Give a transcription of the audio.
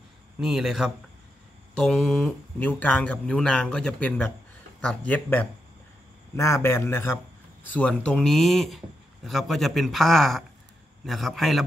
นี่เลยครับ ตรงนิ้วกลางกับนิ้วนางก็จะเป็นแบบตัดเย็บแบบ หน้าแบนนะครับ ส่วนตรงนี้นะครับก็จะเป็นผ้า นะครับให้ระ